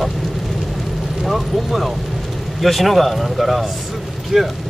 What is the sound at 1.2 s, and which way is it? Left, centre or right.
Speech, centre.